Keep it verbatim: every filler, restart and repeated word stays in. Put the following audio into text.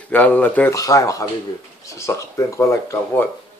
יאללה, תן את חיים חביבי, שסחטיין, כל הכבוד.